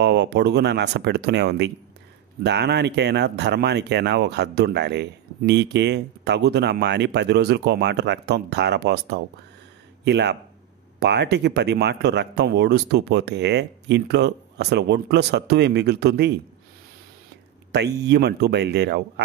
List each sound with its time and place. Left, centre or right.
0.0 s speech: right
18.0 s speech: right